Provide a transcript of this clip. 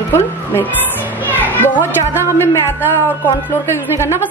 बिल्कुल मिक्स। बहुत ज़्यादा हमें मैदा और कॉर्नफ्लोर का यूज़ नहीं करना, बस।